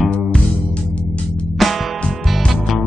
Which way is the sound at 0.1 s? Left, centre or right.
Left.